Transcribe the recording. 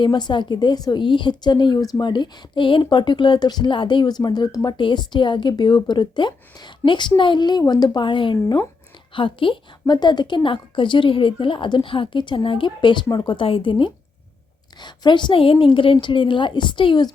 Famous ಆಗಿದೆ. So ಈ ಹೆಚ್ಚನ್ನೇ use ಮಾಡಿ, ಏನು ಪರ್ಟಿಕ್ಯುಲರ್ ತೋರಿಸಿಲ್ಲ, ಅದೇ ಯೂಸ್ ಮಾಡಿದ್ರೆ ತುಂಬ ಟೇಸ್ಟಿಯಾಗಿ ಬೇವು ಬರುತ್ತೆ. ನೆಕ್ಸ್ಟ್ ನಾ ಇಲ್ಲಿ ಒಂದು ಬಾಳೆಹಣ್ಣು ಹಾಕಿ ಮತ್ತು ಅದಕ್ಕೆ 4 ಖಜೂರಿ ಹೇಳಿದ್ನಲ್ಲ, ಅದನ್ನು ಹಾಕಿ ಚೆನ್ನಾಗಿ ಪೇಸ್ಟ್ ಮಾಡ್ಕೋತಾ ಇದ್ದೀನಿ. ಫ್ರೆಂಡ್ಸ್, ನಾ ಏನು ಇಂಗ್ರೀಡಿಯೆಂಟ್ಸ್ ಹೇಳಿದ್ನಲ್ಲ, ಇಷ್ಟೇ ಯೂಸ್.